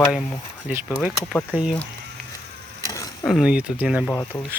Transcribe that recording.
Маємо лиш би викопати її. Ну, її тут і небагато лише.